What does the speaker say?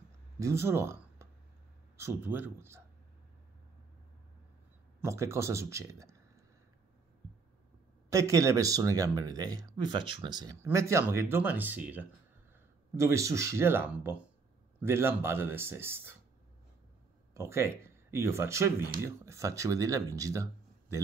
Di un solo amp su due ruote. Ma che cosa succede? Perché le persone cambiano idea? Vi faccio un esempio. Mettiamo che domani sera dovesse uscire l'ambo del Lambada del Sesto. Ok? Io faccio il video e faccio vedere la vincita.